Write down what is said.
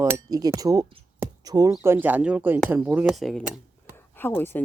이게 좋을 건지 안 좋을 건지 저는 모르겠어요. 그냥 하고 있어요.